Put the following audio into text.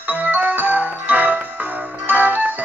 (no speech)